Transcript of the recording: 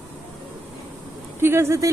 ঠিক আছে।